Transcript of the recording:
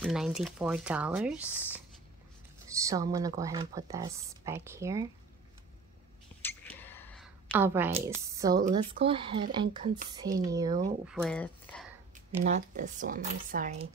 $94. So I'm gonna go ahead and put that back here. All right, so let's go ahead and continue with, not this one, I'm sorry.